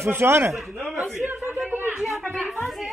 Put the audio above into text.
Funciona? Não, meu filho. Eu tô comidinha, acabei de fazer.